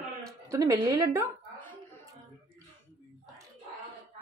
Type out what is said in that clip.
तूने मिल ली लड्डू?